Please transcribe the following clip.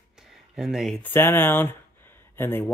And they sat down and they